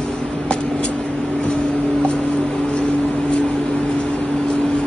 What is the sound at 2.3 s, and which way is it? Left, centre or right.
Music, centre.